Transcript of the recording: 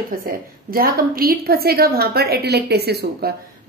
फंसा है, जहां कंप्लीट फंसेगा वहां पर एटेलेक्टेसिस होगा।